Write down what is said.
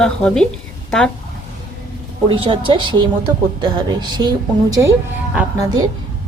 হবে তার পরিচর্যা সেই মতো করতে হবে। সেই অনুযায়ী আপনাদের।